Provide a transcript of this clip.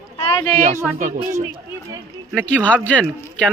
কি আশঙ্কা করছেন? মানে কি ভাবছেন কেন?